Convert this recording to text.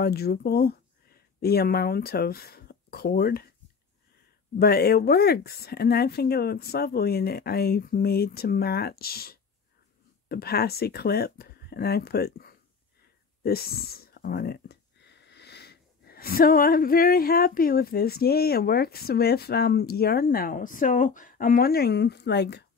Quadruple the amount of cord, but it works, and I think it looks lovely. And I made to match the Passy clip, and I put this on it. So I'm very happy with this. Yay, it works with yarn now. So I'm wondering, like,